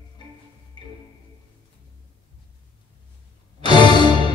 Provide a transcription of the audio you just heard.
(no speech)